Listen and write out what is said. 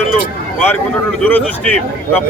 వారికి ఉన్నటువంటి దూరదృష్టి.